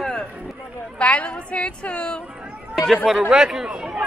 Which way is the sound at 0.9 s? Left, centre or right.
Left.